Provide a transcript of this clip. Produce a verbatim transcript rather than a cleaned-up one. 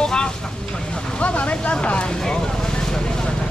我嘛欲三百。